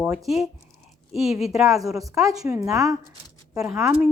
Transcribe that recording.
І відразу розкачую на пергамент.